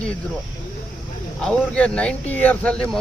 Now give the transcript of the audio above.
ಇದ್ದರು. ಅವ್ರಿಗೆ 90 ಇಯರ್ಸಲ್ಲಿ.